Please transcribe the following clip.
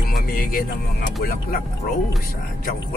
Mamigay ng mga bulaklak, rose, chocolate.